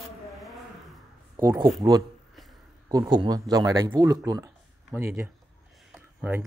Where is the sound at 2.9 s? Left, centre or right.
Centre.